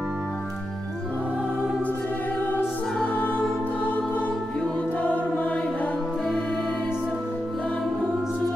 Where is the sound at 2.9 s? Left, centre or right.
Centre.